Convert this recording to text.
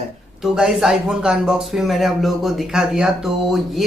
तो guys iPhone का unbox भी मैंने आप लोगों को दिखा दिया। तो ये